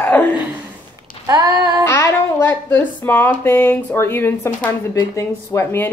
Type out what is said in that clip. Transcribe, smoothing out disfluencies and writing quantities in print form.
I don't let the small things or even sometimes the big things sweat me.